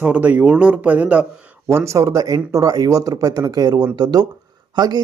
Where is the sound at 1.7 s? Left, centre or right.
Right.